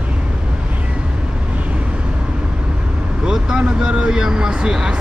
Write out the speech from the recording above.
Kota negara yang masih